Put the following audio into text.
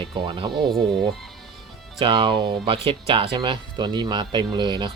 ก่อนนะครับ โอ้โห เจ้าบาเคตจ่าใช่ไหมตัวนี้มาเต็มเลยนะ